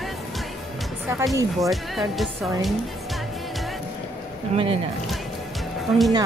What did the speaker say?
Sa kalibot, kag the sun. Amo na na. Ang.